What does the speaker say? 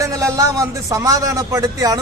எல்லாம் வந்து சமாதானப்படுத்தி.